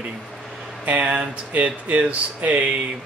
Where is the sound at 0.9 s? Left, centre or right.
Right.